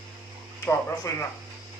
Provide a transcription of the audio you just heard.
กรอบแล้วฟินอ่ะ